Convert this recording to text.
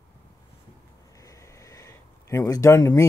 And it was done to me.